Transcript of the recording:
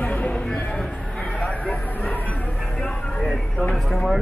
Pelo menos tem uma.